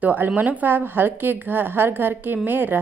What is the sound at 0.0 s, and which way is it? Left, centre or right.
A woman's voice, right.